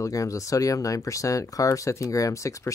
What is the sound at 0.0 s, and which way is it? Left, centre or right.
Speech, left.